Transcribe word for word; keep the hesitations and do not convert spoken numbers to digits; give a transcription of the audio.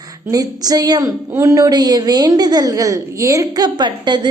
நிச்சயம் உன்னுடைய வேண்டுதல்கள் ஏற்கப்பட்டது.